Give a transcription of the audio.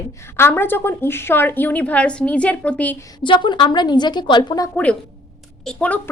আমরা যখন ঈশ্বর, ইউনিভার্স, নিজের প্রতি যখন আমরা নিজেকে কল্পনা করেও কোনো